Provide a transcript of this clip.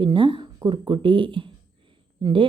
പിന്നെ കുറുക്കുട്ടീന്റെ.